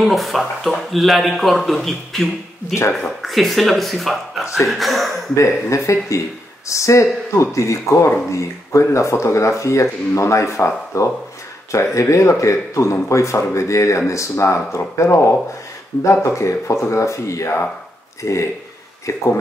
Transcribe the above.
Non ho fatto la ricordo di più che se l'avessi fatta. Sì. Beh, in effetti, se tu ti ricordi quella fotografia che non hai fatto, cioè è vero che tu non puoi far vedere a nessun altro, però dato che fotografia è come